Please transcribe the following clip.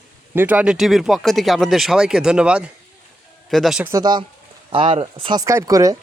New 20 টিভির পক্ষ থেকে আপনাদের সবাইকে ধন্যবাদ প্রিয় দর্শক শ্রোতা। আর সাবস্ক্রাইব করে।